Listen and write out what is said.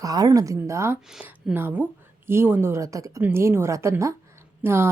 ಕಾರಣದಿಂದ ನಾವು ಈ ಒಂದು ವ್ರತ ಏನು ವ್ರತನ.